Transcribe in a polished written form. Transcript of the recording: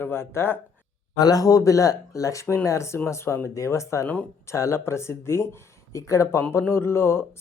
తర్వాత మలహోబిల లక్ష్మీ నరసింహస్వామి దేవస్థానం చాలా ప్రసిద్ధి. ఇక్కడ పంపనూరులో.